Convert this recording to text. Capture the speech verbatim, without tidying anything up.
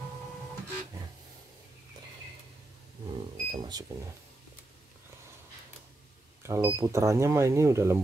Ya. Hmm, kita masukin ya. Kalau putarannya mah ini udah lembut.